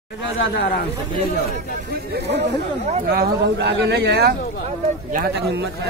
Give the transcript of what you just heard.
दादा आराम से चले जाओ, हाँ बहुत आगे नहीं जाया, जहाँ तक हिम्मत है।